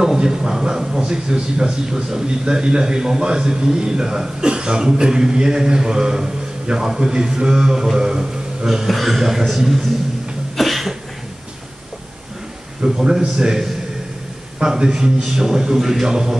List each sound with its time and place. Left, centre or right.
0.0 s a man's voice: centre
8.8 s a man's voice: centre
10.5 s cough: centre
12.8 s a man's voice: centre